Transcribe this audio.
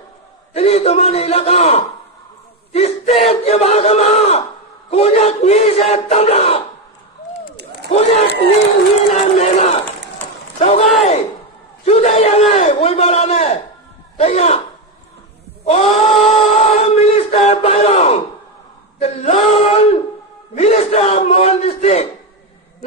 Tini teman elaka district ye ba kama, Konyak nyi she tamlak. Konyak nyi nyi na mena. Tüokhei, juta yange, woipalan-e. Taiya. Oh, Minister Pailong, the lone Minister of Mon District.